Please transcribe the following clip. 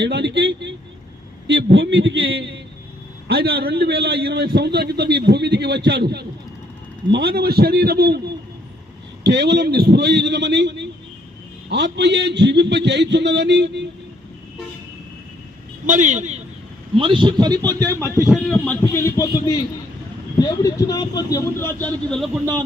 చేయడానికి ఈ భూమి మీదకి ఆయన 2020 సంవత్సరాల క్రితం ఈ భూమి మీదకి వచ్చాడు. మానవ శరీరము కేవలం నిష్ప్రయోజనమని, ఆత్మయే జీవింపజేయుచున్నదని, మరి మనిషి చనిపోతే మట్టి శరీరం మట్టికి వెళ్ళిపోతుంది, దేవుడిచ్చిన ఆత్మ దేవుని రాజ్యానికి వెళ్లకుండా.